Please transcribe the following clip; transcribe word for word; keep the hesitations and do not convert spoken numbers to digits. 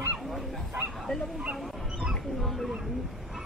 Dalawang bago. Yan.